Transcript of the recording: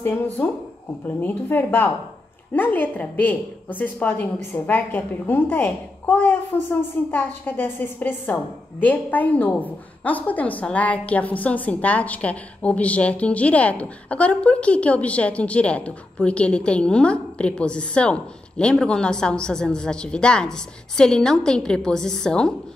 Temos um complemento verbal. Na letra B, vocês podem observar que a pergunta é: qual é a função sintática dessa expressão? De Pai Novo. Nós podemos falar que a função sintática é objeto indireto. Agora, por que que é objeto indireto? Porque ele tem uma preposição. Lembra quando nós estávamos fazendo as atividades? Se ele não tem preposição,